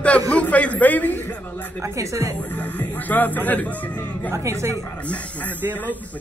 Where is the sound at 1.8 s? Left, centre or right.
Right.